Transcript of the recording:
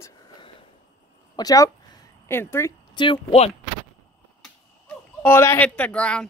Watch out. In 3, 2, 1. Oh, that hit the ground.